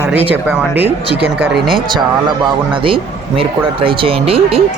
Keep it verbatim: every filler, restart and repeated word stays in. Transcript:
Curry చెప్పామండి, chicken కర్రీనే, చాలా బాగున్నది. మీరు కూడా ట్రై చేయండి.